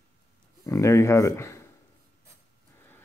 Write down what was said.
And there you have it.